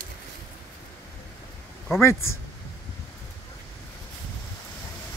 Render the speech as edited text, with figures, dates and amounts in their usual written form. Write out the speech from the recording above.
Komm jetzt!